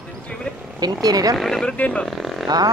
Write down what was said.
10K ni dan? Ano ba? Ah.